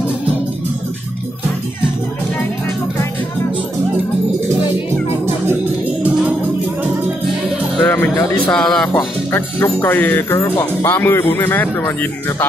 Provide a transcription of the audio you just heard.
Đây là mình đã đi xa ra khoảng cách gốc cây cỡ khoảng 30-40 mét rồi mà nhìn.